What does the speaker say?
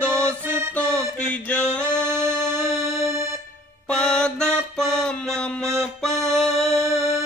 दोस्तों की जान, पा धा पा म म पा।